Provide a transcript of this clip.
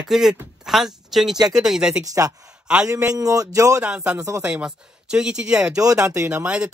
中日ヤクルトに在籍したアルメンゴ・ジョーダンさんの凄さいます。中日時代はジョーダンという名前で。